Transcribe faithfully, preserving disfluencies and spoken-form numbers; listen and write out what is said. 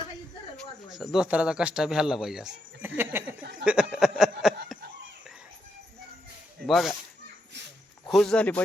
दोस्ताराचा कष्टा बी हल्ला पाहिजे असं. बघा, खुश झाली पाहिजे.